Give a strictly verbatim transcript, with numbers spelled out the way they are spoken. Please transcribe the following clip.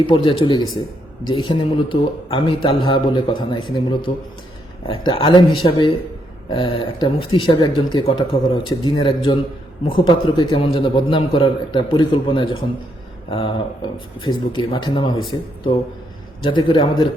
পর্যায়ে চলে গেছে যে এখানে মূলত আমি তালহা বলে কথা না, এখানে মূলত একটা আলেম হিসাবে, একটা মুফতি হিসাবে একজনকে কটাক্ষ করা হচ্ছে, দিনের একজন মুখপাত্রকে কেমন যেন বদনাম করার একটা পরিকল্পনায় যখন ফেসবুকে মাঠে নামা হয়েছে, তো যাতে করে আমাদের।